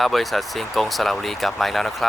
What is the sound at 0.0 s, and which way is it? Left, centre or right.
Speech, centre.